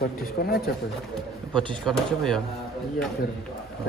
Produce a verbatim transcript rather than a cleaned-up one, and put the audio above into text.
Buat diskon aja, Bos. Buat diskon aja, Pak ya. Iya, biar.